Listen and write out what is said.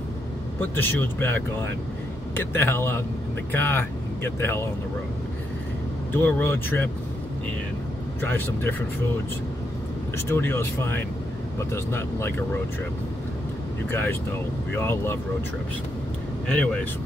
Put the shoes back on, get the hell out in the car, and get the hell on the road. Do a road trip and try some different foods. The studio's fine, but there's nothing like a road trip. You guys know, we all love road trips. Anyways,